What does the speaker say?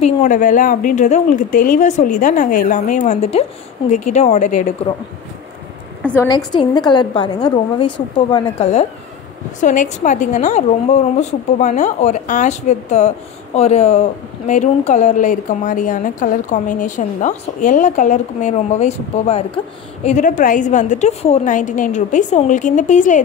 ஷிப்பிங்கோட விலை அப்படின்றத உங்களுக்கு தெளிவாக சொல்லி தான் நாங்கள் எல்லாமே வந்துட்டு உங்ககிட்ட ஆர்டர் எடுக்கிறோம். ஸோ நெக்ஸ்ட் இந்த கலர் பாருங்கள், ரொம்பவே சூப்பர்வான colour. So next பார்த்திங்கன்னா ரொம்ப ரொம்ப சூப்பர்வான ஒரு ஆஷ் வித் ஒரு மெரூன் கலரில் இருக்க மாதிரியான கலர் காம்பினேஷன் தான். ஸோ எல்லா கலருக்குமே ரொம்பவே சூப்பராக இருக்குது. இதோட ப்ரைஸ் வந்துட்டு 499 ருபீஸ். ஸோ உங்களுக்கு இந்த பீஸில்.